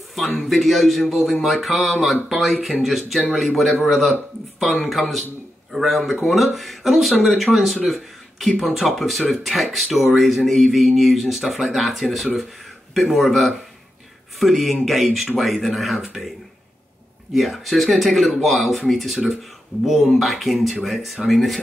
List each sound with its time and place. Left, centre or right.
0.4 s speech: centre
17.3 s speech: centre